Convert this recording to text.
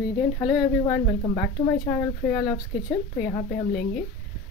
Ingredient. Hello everyone, welcome back to my channel Freya loves kitchen. तो यहाँ पे हम लेंगे